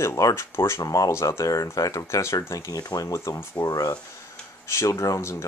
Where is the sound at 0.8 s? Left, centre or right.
Left.